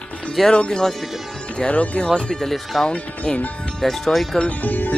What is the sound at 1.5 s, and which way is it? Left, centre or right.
Speech, left.